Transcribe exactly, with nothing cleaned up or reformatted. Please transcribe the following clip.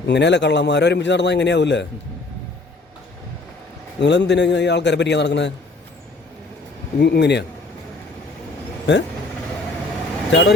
ഇങ്ങനെയല്ല, കള്ളന്മാർ ഒരുമിച്ച് നടന്നാൽ ഇങ്ങനെയാവൂലേ? നിങ്ങൾ എന്തിനാ ഇങ്ങനെ ഈ ആൾക്കാരെ പറ്റിക്കാൻ നടക്കണേ? ഇ- ഇങ്ങനെയാ? ഏ ചേട്ടാ.